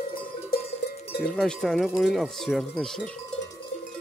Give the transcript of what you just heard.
Birkaç tane koyun aksıyor arkadaşlar.